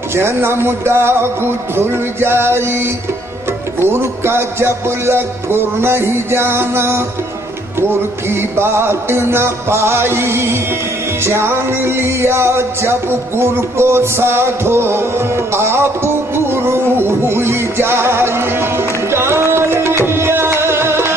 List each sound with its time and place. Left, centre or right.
0.1 s music: right
3.9 s music: right
8.3 s music: right